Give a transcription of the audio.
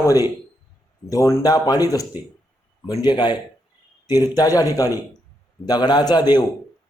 मध्ये धोंडा पाणीच असते. म्हणजे काय, तीर्थाच्या ठिकाणी दगडाचा देव.